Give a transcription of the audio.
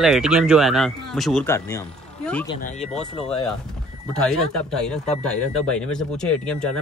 ATM जो है ना मशहूर कर दें हम, ठीक है ना। ये बहुत स्लो है यार, बिठाई रखता बिठाई रखता बिठाई रखता। भाई ने मेरे से पूछा ATM चल रहा है।